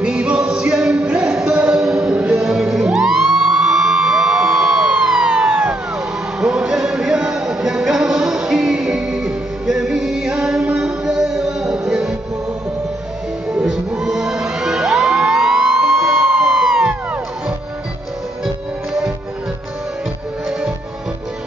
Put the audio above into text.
Mi voz siempre falla a mí. Oye, el viaje acaba aquí, que mi alma lleva tiempo desnuda.